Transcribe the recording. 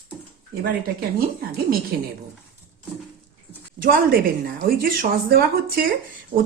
এবার এটাকে আমি আগে মেখে নেব। জল দেবেন না, ওই যে সস দেওয়া হচ্ছে।